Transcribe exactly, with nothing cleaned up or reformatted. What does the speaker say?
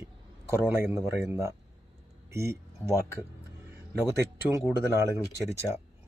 Corona എന്ന് പറയുന്ന ഈ വാക്ക് ലോകത്ത് ഏറ്റവും കൂടുതൽ ആളുകൾ ഉച്ചരിച്ച.